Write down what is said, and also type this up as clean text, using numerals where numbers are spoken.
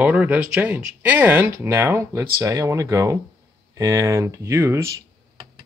Motor does change. And now let's say I want to go and use